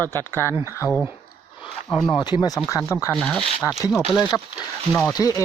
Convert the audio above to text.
ก็จัดการเอาหน่อที่ไม่สำคัญสำคัญนะครับตัดทิ้งออกไปเลยครับ หน่อที่